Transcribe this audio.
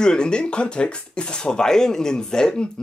In dem Kontext ist das Verweilen in denselben